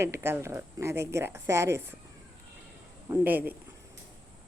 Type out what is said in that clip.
Red colour నా దగ్గర శారీస్ ఉండేది.